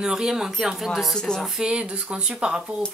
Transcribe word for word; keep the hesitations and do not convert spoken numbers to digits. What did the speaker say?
Ne rien manquer en fait de ce qu'on Voilà, c'est ça. fait, de ce qu'on suit par rapport au